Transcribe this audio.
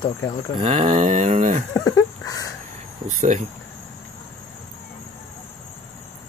Still calico. I don't know. We'll see.